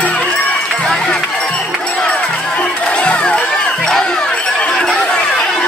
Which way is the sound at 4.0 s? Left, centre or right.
Centre.